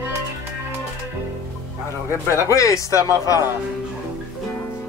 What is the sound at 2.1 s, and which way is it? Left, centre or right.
Speech, left.